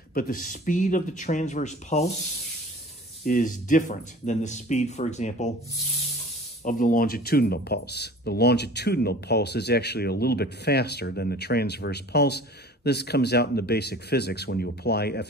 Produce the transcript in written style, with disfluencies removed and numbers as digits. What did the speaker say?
But the speed of the transverse pulse is different than the speed, for example, of the longitudinal pulse. The longitudinal pulse is actually a little bit faster than the transverse pulse. This comes out in the basic physics when you apply F